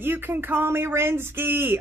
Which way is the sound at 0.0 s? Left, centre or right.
Right.